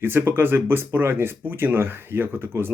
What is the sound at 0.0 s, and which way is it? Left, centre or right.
Speech, right.